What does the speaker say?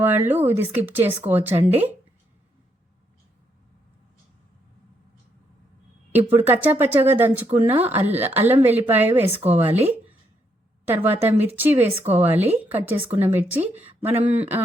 వాళ్ళు ఇది స్కిప్ చేసుకోవచ్చండి. ఇప్పుడు కచ్చాపచ్చాగా దంచుకున్న అల్లం వెల్లిపాయ వేసుకోవాలి. తర్వాత మిర్చి వేసుకోవాలి. కట్ చేసుకున్న మిర్చి మనం.